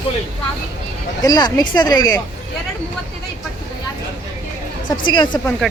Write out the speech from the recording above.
ಎಲ್ಲ ಮಿಕ್ಸ್ ಆದರೆ ಹೇಗೆ? ಸಬ್ಸಿಗೆ ಒಂದು ಸ್ವಲ್ಪ ಒಂದು.